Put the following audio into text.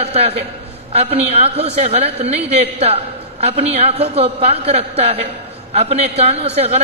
करता है, अपनी आंखों से गलत नहीं देखता, अपनी आंखों को पाक रखता है, अपने कानों से गलत।